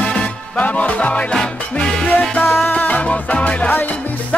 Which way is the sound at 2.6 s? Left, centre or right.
Left.